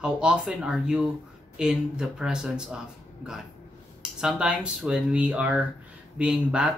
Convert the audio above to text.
How often are you in the presence of God? Sometimes when we are being battled